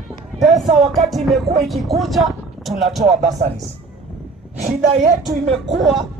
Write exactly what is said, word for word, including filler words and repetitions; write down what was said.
Pesa wakati imekuwa ikikuja, tunatoa bursaries. Shida yetu imekuwa.